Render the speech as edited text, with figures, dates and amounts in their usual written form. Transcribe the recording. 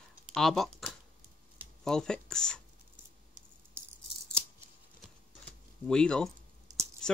Arbok, Vulpix, Weedle.